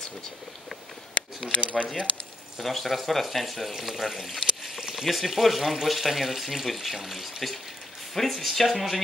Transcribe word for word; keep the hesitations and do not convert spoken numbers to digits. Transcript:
Уже в воде, потому что раствор останется в изображении. Если позже, он больше тонироваться не будет, чем он есть. То есть, в принципе, сейчас мы уже не